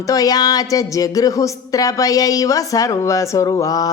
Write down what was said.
ത്വയാ ച ജഗൃഹുസ്ത്രപയൈവ സർവസുർവാ.